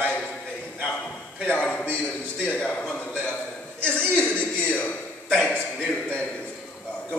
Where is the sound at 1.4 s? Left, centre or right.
Centre.